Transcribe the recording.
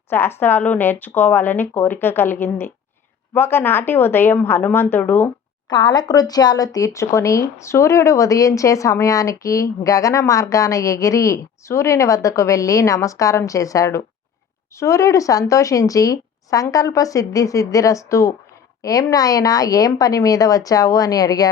శాస్త్రాలు నేర్చుకోవాలని కోరిక కలిగింది. ఒకనాటి ఉదయం హనుమంతుడు కాలకృత్యాలు తీర్చుకొని సూర్యుడు ఉదయించే సమయానికి గగన మార్గాన ఎగిరి సూర్యుని వద్దకు వెళ్ళి నమస్కారం చేశాడు. సూర్యుడు సంతోషించి సంకల్ప సిద్ధి సిద్ధిరస్తు, ఏం నాయనా, ఏం పని మీద వచ్చావు అని అడిగాడు.